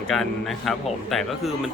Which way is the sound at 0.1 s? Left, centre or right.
Centre.